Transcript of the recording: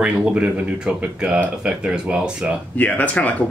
A little bit of a nootropic effect there as well. So yeah, that's kind of like a